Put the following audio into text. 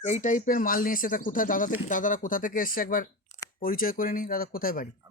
এই টাইপের মাল নিয়ে এসে তা কোথায় দাদারা কোথা থেকে এসছে একবার পরিচয় করে নিই। দাদা কোথায় বাড়ি?